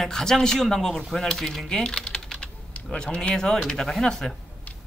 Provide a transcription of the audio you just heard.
가장 쉬운 방법으로 구현할 수 있는 게 이걸 정리해서 여기다가 해놨어요.